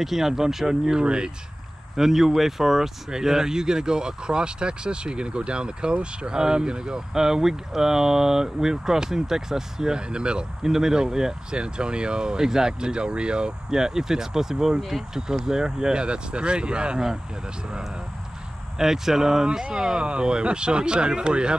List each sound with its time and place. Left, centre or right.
0.0 s speech: centre
2.0 s speech: centre
11.5 s speech: right
13.7 s speech: centre
18.8 s speech: centre